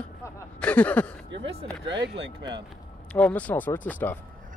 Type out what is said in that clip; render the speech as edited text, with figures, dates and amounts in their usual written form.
You're missing a drag link, man. Oh, I'm missing all sorts of stuff.